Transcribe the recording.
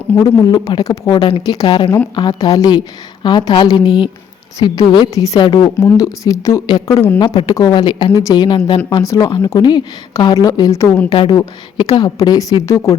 మూడు ముళ్ళు పడకపోవడానికి కారణం ఆ తాళి. ఆ తాళిని సిద్ధువే తీశాడు. ముందు సిద్ధు ఎక్కడ ఉన్నా పట్టుకోవాలి అని జయనందన్ మనసులో అనుకుని కారులో వెళ్తూ ఉంటాడు. ఇక అప్పుడే సిద్ధు కూడా.